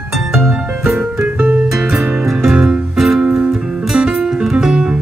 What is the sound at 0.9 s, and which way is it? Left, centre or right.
Music, right.